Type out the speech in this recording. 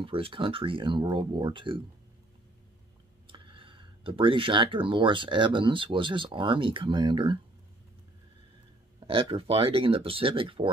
For his country in World War II. The British actor Maurice Evans was his army commander. After fighting in the Pacific for